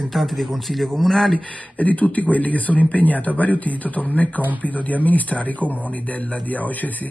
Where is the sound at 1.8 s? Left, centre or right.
Left.